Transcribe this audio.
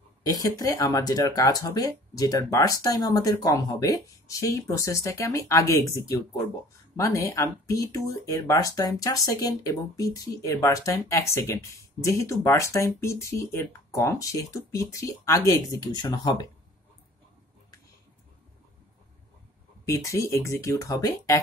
এক্ষেত্রে আমার যেটার কাজ হবে, যেটার বার্স্ট টাইম আমাদের কম হবে, সেই প্রসেসটাকে আমি আগে এক্সিকিউট করব। মানে P2 এর burst time 4 second এবং P3 এর burst time 1 second. যেহেতু burst time P3 এর কম, সেহেতু P3 আগে এক্সিকিউশন হবে। P3 execute হবে 1।